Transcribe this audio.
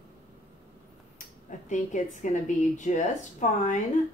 I think it's going to be just fine.